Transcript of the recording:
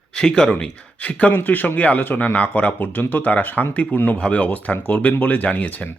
সেই কারণেই শিক্ষামন্ত্রীর সঙ্গে আলোচনা না করা পর্যন্ত তারা শান্তিপূর্ণভাবে অবস্থান করবেন বলে জানিয়েছেন।